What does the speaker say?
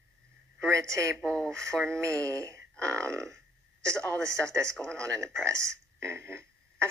Red Table for me, just all the stuff that's going on in the press. I